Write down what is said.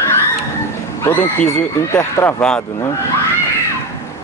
Todo em piso intertravado, né?